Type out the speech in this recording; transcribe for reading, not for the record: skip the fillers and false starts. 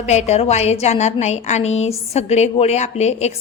Batter वाया जाणार नाही आणि सगळे गोळे आपले एक.